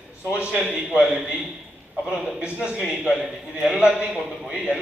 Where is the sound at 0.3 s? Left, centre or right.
Right.